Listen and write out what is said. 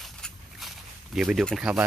เดี๋ยวไปดูกันครับว่า